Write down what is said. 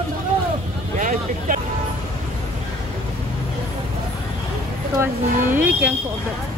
Tua hi kengkoh bep.